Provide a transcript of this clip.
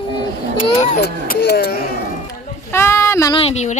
อ้ามาหน่อยบิว